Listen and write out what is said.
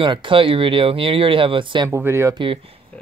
You want to cut your video, you already have a sample video up here.